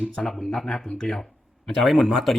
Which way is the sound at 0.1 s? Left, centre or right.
Centre.